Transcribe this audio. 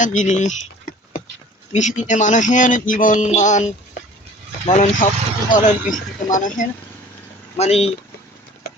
জিনিস। বৃষ্টিতে মানুষের জীবন মান বলেন, সব কিছু বলেন, বৃষ্টিতে মানুষের মানে।